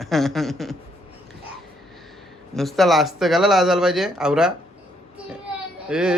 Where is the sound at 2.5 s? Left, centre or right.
Centre.